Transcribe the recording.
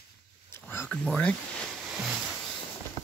Well, good morning.